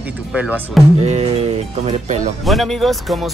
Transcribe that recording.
Y tu pelo azul. Comeré pelo. Bueno amigos, como